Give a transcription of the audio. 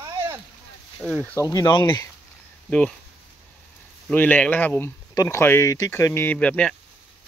เออสองพี่น้องนี่ ดู ลุยแหลกแล้วครับผม ต้นข่อยที่เคยมีแบบเนี้ย